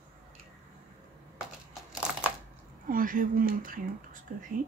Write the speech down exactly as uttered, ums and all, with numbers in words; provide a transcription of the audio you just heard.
Oh, je vais vous montrer hein, tout ce que j'ai.